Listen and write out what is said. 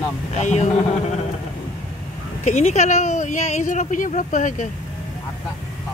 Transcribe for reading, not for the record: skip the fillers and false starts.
Ayo. Okay, ini kalau yang Exora punya berapa harga? Akak.